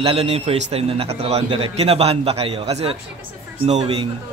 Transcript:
Lalo na yung first time na nakatrabaho direct, kinabahan ba kayo? Kasi Actually, kasi first knowing.